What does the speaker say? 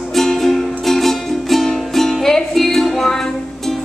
If you want.